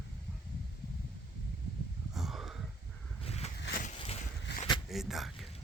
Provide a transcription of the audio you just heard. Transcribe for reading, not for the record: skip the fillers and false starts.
O. I tak.